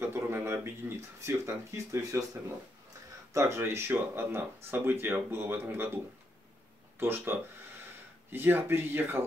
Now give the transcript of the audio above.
Который, наверное, объединит всех танкистов и все остальное. Также еще одно событие было в этом году. То, что я переехал.